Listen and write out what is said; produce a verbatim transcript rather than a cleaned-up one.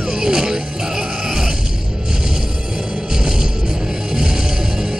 (no speech)